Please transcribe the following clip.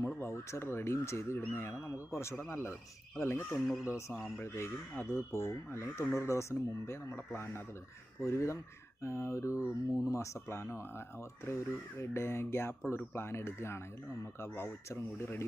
നമ്മൾ voucher redeem ചെയ്ത് ഇടുന്നതാണ് നമുക്ക് കുറച്ചുകൂടെ നല്ലത്. അതല്ലെങ്കിൽ 90 ദിവസം ആകുമ്പോഴത്തേക്കും അത് പോവും. അല്ലെങ്കിൽ 90 ദിവസത്തിന് മുമ്പേ നമ്മുടെ പ്ലാനിനകത്ത് വരും. അപ്പോൾ ഒരുവിധം ഒരു 3 മാസത്തെ പ്ലാനോ അത്ര ഒരു ഗ്യാപ്പുള്ളൊരു പ്ലാൻ എടുക്കുകയാണെങ്കിൽ നമുക്ക് ആ വൗച്ചറും കൂടി റെഡീം.